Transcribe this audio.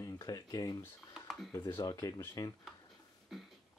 And collect games with this arcade machine.